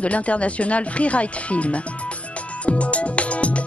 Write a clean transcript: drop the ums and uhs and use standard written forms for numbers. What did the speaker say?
De l'international Freeride Film.